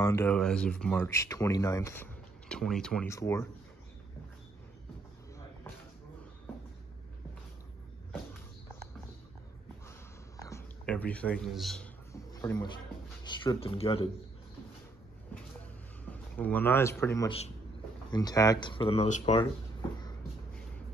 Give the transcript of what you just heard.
Condo as of March 29th, 2024. Everything is pretty much stripped and gutted. The lanai is pretty much intact for the most part.